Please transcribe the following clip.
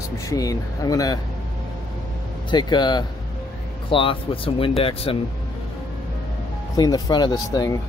Machine. I'm gonna take a cloth with some Windex and clean the front of this thing.